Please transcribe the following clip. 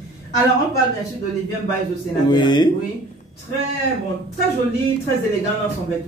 Alors, on parle bien sûr d'Olivier Mbaïzo, sénateur. Oui. Très bon, très joli, très élégant dans son vêtement.